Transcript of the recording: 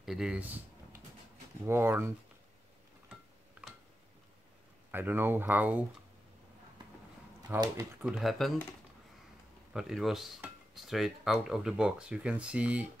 It is worn. I don't know how it could happen, but it was straight out of the box. You can see